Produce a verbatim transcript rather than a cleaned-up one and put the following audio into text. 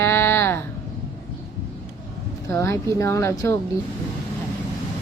ขอให้พี่น้องเราโชคดีค่ะ